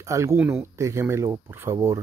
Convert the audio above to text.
Alguno, déjemelo por favor.